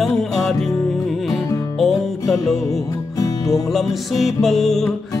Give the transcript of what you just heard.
Nang a ding ong ta lou, tuang lam sui pal.